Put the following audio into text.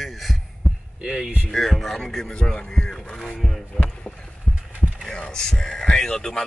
Yeah, you should. Yeah, bro, I'm gonna give him his money here, bro. Money, bro. You know what I'm saying? I ain't gonna do my